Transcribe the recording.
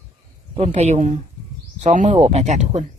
ต้นพยุง สองมือโอบนะจ๊ะทุกคน